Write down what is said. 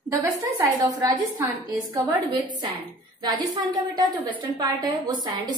The western side of Rajasthan is covered with sand. Rajasthan का बेटा जो western part है वो सैंड।